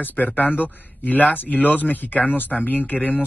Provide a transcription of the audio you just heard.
Despertando y las y los mexicanos también queremos.